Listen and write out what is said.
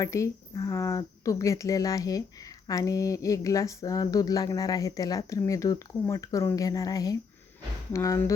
वाटी तूप घेतलेलं आहे आणि एक ग्लास दूध लागणार आहे त्याला. तर मी दूध कोमट करून घेणार आहे. दूध.